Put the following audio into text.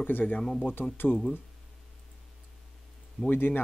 Que se llama un botón toggle, muy dinámico.